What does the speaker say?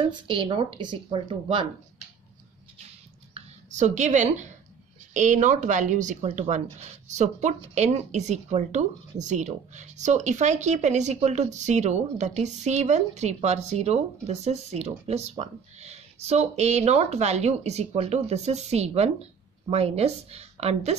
Since A naught is equal to 1. So given A naught value is equal to 1. So put n is equal to 0. So if I keep n is equal to 0, that is C1 3 power 0, this is 0 plus 1. So A naught value is equal to, this is C1 minus, and this